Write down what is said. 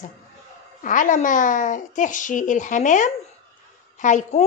على ما تحشي الحمام هيكون.